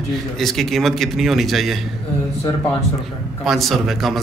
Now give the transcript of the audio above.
जी sir. इसकी कीमत कितनी होनी चाहिए? सर, 500 रुपये। 500 रुपये कम।